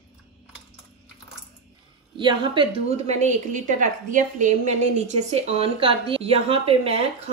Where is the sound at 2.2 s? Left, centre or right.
Centre.